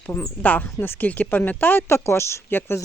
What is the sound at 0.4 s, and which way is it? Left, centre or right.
Speech, left.